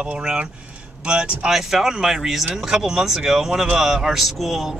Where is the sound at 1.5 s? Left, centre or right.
Centre.